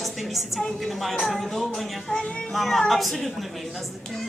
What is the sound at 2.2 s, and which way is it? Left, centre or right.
Speech, centre.